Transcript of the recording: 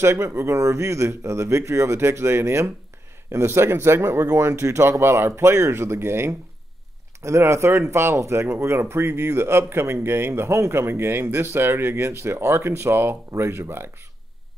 Segment, we're going to review the victory over the Texas A&M. In the second segment, we're going to talk about our players of the game. And then our third and final segment, we're going to preview the upcoming game, the homecoming game, this Saturday against the Arkansas Razorbacks.